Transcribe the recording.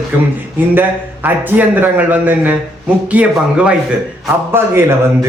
இந்த அச்சியந்திரங்கள் வந்து என்ன முக்கிய பங்கு வகித்தது. அவ்வகையில வந்து